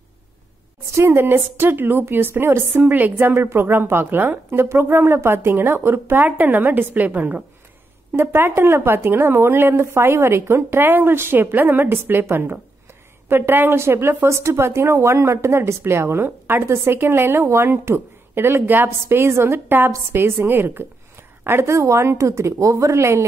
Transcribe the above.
Next இந்த nested loop use பண்ணி ஒரு simple example program பார்க்கலாம். இந்த ப்ரோக்ராம்ல பார்த்தீங்கன்னா ஒரு பேட்டர்ன் நம்ம டிஸ்பிளே பண்றோம். இந்த பேட்டர்ன்ல பார்த்தீங்கன்னா நம்ம 1ல இருந்து 5 வரைக்கும் ட்ரையாங்கிள் ஷேப்ல நம்ம டிஸ்பிளே பண்றோம். இப்போ ட்ரையாங்கிள் ஷேப்ல ஃபர்ஸ்ட் பார்த்தீங்கன்னா 1 மட்டும் தான் டிஸ்பிளே ஆகணும். அடுத்த செகண்ட் லைன்ல 1 2 இடையில கேப் ஸ்பேஸ் வந்து டேப் ஸ்பேஸ் இங்க இருக்கு. அடுத்தது 1 2 3 ஒவ்வொரு லைன்ல.